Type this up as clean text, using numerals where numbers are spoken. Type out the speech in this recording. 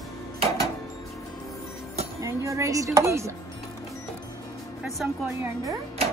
And you're ready to eat. Cut some coriander.